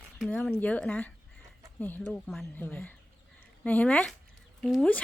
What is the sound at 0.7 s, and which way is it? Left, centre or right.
A woman's voice, left.